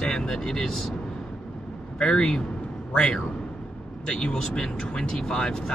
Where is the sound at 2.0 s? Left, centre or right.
Left.